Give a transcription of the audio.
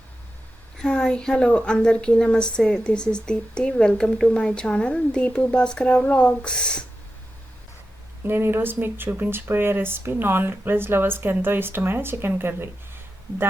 Hi, hello, అందరికీ నమస్తే. This is Deepti. Welcome to my channel Deepu Bhaskara vlogs. నేను ఈరోజు మీకు చూపించబోయే recipe non veg లవర్స్కి ఎంతో ఇష్టమైన చికెన్ కర్రీ.